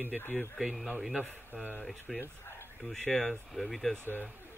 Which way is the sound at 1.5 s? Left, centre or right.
Right.